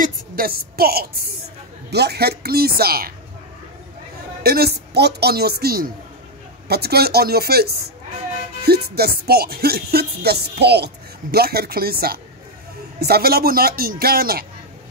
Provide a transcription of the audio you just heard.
Hit the spots. Blackhead cleanser. Any spot on your skin, particularly on your face, hit the spot. Hit the spot. Blackhead cleanser. It's available now in Ghana.